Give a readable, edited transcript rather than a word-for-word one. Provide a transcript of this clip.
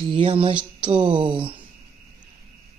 Se llama esto.